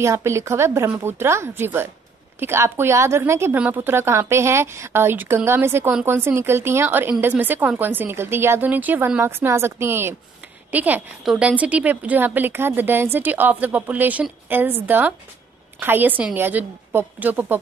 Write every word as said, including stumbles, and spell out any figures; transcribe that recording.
यहाँ पे लिखा हुआ है ब्रह्मपुत्रा रिवर। ठीक है, आपको याद रखना है कि ब्रह्मपुत्रा कहाँ पे है, गंगा में से कौन कौन सी निकलती हैं और इंडस में से कौन कौन सी निकलती है, याद होनी चाहिए, वन मार्क्स में आ सकती हैं ये। ठीक है, तो डेंसिटी पे जो यहाँ पे लिखा है, the density of the population is the highest in India. जो जो।